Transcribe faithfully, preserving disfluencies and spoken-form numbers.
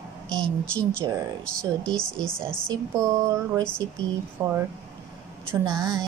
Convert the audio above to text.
and ginger. So this is a simple recipe for tonight.